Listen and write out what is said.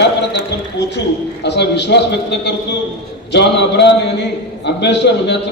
त्यापर्यंत आपण पोचू असा विश्वास व्यक्त करतो. जॉन अब्राहम यांनी अभ्यास होण्याचं.